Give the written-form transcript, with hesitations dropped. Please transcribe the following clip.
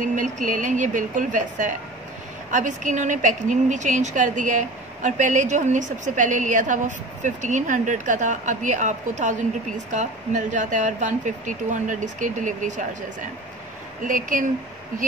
Milk ले लें, ये बिल्कुल वैसा है। अब इसकी इन्होंने पैकेजिंग भी चेंज कर दी है और पहले जो हमने सबसे पहले लिया था वो 1500 का था, अब ये आपको 1000 रुपीज़ का मिल जाता है और 150-200 इसके डिलीवरी चार्जेस हैं। लेकिन ये